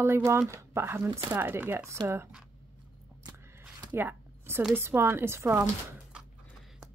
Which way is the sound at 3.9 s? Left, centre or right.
Right.